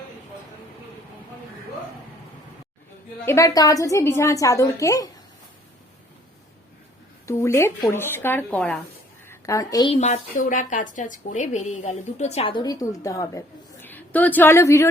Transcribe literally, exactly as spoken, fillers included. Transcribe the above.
এবার কাজ হচ্ছে বিছানা চাদরকে তুলে পরিষ্কার করা, কারণ এই মাত্র ওরা কাজ টাজ করে বেরিয়ে গেল, দুটো চাদরই তুলতে হবে। তো চলো ভিডিও।